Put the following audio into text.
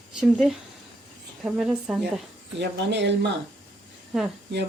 Şimdi kamera sende. Yabani elma. Heh.